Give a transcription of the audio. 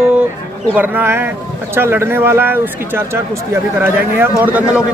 उभरना है, अच्छा लड़ने वाला है, उसकी 4-4 कुश्तियाँ भी करा जाएंगे और दंगलों की।